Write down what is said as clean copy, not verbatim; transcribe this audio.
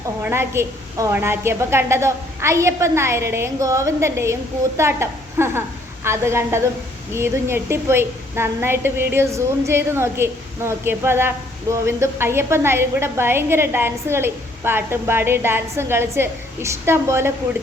ഓണാക്കിയപ്പോൾ കണ്ടതോ അയ്യപ്പൻ നായരുടെയും ഗോവിന്ദന്റെയും കൂത്താട്ടം. അത് കണ്ടതും ഗീതു ഞെട്ടിപ്പോയി. നന്നായിട്ട് വീഡിയോ സൂം ചെയ്ത് നോക്കിയപ്പോൾ അതാ ഗോവിന്ദും അയ്യപ്പൻ നായരും കൂടെ ഭയങ്കര ഡാൻസ് കളി, പാട്ടും പാടി ഡാൻസും കളിച്ച് ഇഷ്ടം പോലെ.